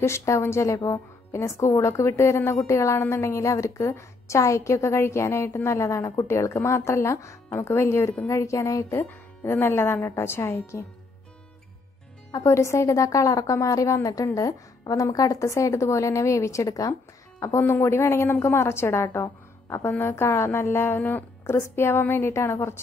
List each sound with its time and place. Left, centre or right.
0.0 s a woman's voice: left
7.4 s speech: left
8.3 s a woman's voice: left
9.6 s speech: left
10.7 s speech: left
12.4 s a woman's voice: left
17.5 s speech: left
18.3 s a woman's voice: left
19.8 s speech: left
21.5 s speech: left